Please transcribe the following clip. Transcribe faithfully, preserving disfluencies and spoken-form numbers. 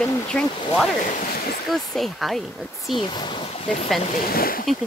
Gonna drink water. Let's go say hi. Let's see if they're friendly.